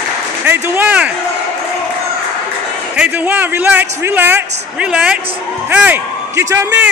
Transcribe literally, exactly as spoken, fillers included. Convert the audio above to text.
Hey, Dewan. Hey, Dewan, relax, relax, relax. Hey, get your man.